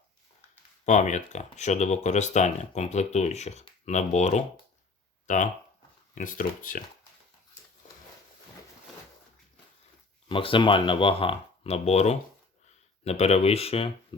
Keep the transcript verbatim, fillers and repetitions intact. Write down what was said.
Пам'ятка щодо використання комплектуючих набору та інструкція. Максимальна вага набору не перевищує.